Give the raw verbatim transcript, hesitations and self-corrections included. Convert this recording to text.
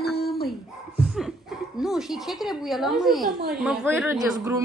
Mâine. Nu, și ce trebuie la mâine? Mă voi râdeți.